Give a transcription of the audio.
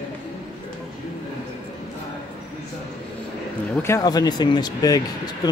Yeah, we can't have anything this big. It's going